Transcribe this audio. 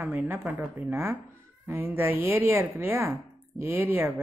நம்ம என்ன பண்ணுறோம் அப்படின்னா, இந்த ஏரியா இருக்கு இல்லையா, ஏரியாவை.